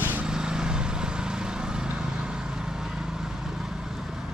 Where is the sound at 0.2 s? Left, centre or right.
Centre.